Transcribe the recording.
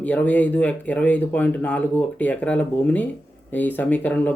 25.41 ఎకరాల భూమిని ఈ సమీకరణలో.